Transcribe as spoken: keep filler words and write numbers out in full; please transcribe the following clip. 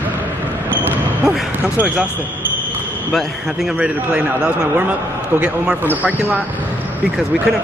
I'm so exhausted, but I think I'm ready to play now. That was my warm-up. Go get Omar from the parking lot because we couldn't.